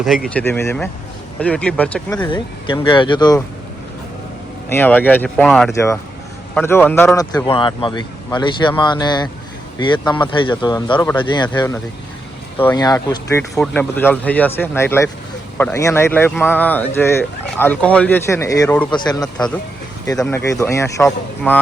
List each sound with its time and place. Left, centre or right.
0.0 s a man's voice: centre
4.7 s a man's voice: centre